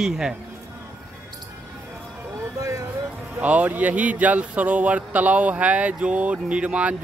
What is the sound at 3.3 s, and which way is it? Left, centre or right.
Speech, centre.